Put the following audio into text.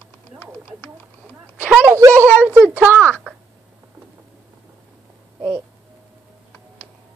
No, I don't. I'm not. Trying to get him to talk. Wait.